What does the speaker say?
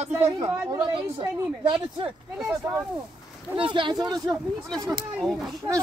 زمین مال منه، هیچ نیمه. یعنی چه؟ ولش کن عمو. ولش کن، ولش کن، ولش کن. ولش.